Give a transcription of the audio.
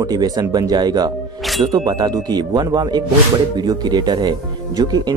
Motivation बन जाएगा। दोस्तों बता दूं कि भुवन बाम एक बहुत बड़े वीडियो क्रिएटर है जो कि।